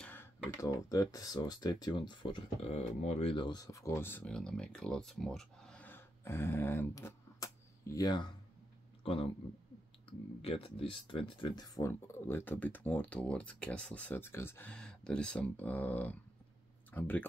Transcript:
with all of that. So stay tuned for more videos. Of course, we're gonna make lots more, and yeah, gonna get this 2024 a little bit more towards castle sets, because there is some brick.